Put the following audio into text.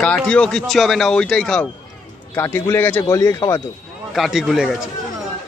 কাঠিও কিচ্ছু হবে না, ওইটাই খাও। কাঠি খুলে গেছে, গলিয়ে খাওয়া তো, কাঠি খুলে গেছে।